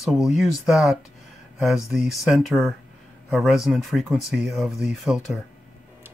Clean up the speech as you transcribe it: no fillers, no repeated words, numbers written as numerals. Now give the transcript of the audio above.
So we'll use that as the center resonant frequency of the filter.